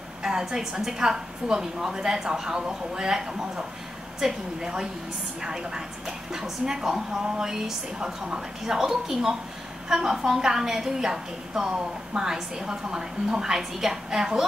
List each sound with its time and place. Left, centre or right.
0.2 s a woman's voice: centre